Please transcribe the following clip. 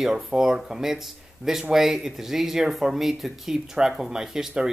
Or 4 commits. This way it is easier for me to keep track of my history.